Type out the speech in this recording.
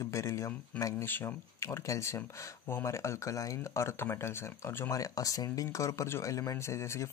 Beryllium, magnesium और calcium, वो हमारे alkaline earth metals हैं। और जो हमारे असेंडिंग कर्व पर जो एलिमेंट्स है जैसे कि